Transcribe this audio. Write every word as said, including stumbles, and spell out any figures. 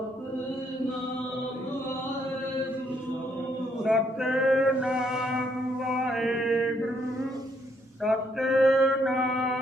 Satnam Waheguru, Satnam.